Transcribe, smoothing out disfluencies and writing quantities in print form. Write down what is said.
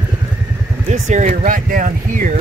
And this area right down here